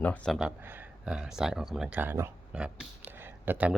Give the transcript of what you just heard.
เนาะสำหรับ สายออกกำลังกายเนาะนะครับ และตาม